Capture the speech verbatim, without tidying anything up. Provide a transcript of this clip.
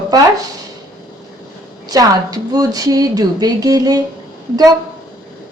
পাশ। চাঁদ বুঝি ডুবে গেলে গপ।